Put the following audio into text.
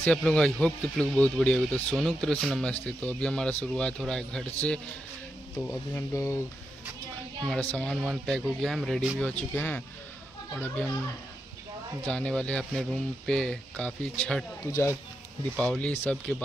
आप लोग I hope कि आप लोग बहुत बढ़िया होंगे। तो सोनू की तरफ से नमस्ते। तो अभी हमारा शुरुआत हो रहा है घर से। तो अभी हम लोग हमारा सामान वामान पैक हो गया है, हम रेडी भी हो चुके हैं और अभी हम जाने वाले हैं अपने रूम पे। काफ़ी छठ पूजा दीपावली सब के।